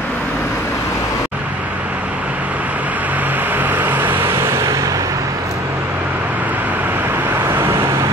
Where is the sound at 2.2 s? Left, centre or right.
Centre; by 5.1 s right.